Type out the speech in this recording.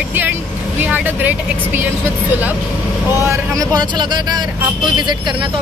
At the end we had a great experience with Sulabh और हमें बहुत अच्छा लगा। अगर आपको विजिट करना है तो।